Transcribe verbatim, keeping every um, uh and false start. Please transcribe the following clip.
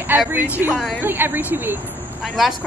Every Every, two, time. Like every two weeks. Last